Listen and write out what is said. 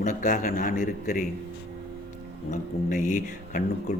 உனக்காக நான் இருக்கிறேன். உனக்கு உன்னை கண்ணுக்குள்.